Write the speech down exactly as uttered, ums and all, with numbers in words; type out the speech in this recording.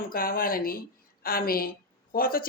కావాలని ఆమె హోత.